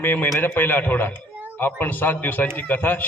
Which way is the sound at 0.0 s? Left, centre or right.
Left.